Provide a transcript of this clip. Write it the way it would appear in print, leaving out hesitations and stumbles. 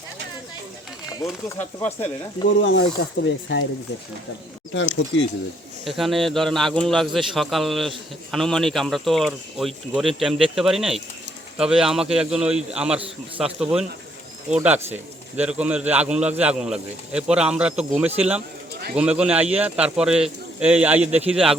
গরু তো ছাড়তে পারছে না? গরু আমার ওই স্বাস্থ্য ব্যাগ ছাইরে দিছে। তার ক্ষতি হয়েছে। এখানে ধরেন আগুন লাগছে সকাল আনুমানিক, আমরা তো আর ওই গড়ির টাইম দেখতে পারি নাই। তবে আমাকে একজন ওই আমার স্বাস্থ্য বোন ও ডাকছে যেরকমের যে আগুন লাগছে, আগুন লাগছে। এরপরে আমরা তো ঘুমেছিলাম, ঘুমে ঘুমে আইয়া তারপরে এই আইয়ে দেখি যে আগুন।